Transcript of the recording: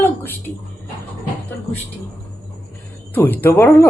লোক গোষ্ঠী, তোর গোষ্ঠী। তুই তো বড় লোক।